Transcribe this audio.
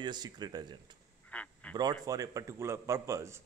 A secret agent brought for a particular purpose.